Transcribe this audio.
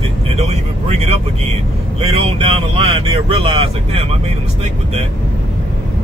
It and don't even bring it up again. Later on down the line, they'll realize, like, damn, I made a mistake with that.